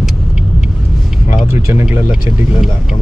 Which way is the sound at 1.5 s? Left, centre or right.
Right.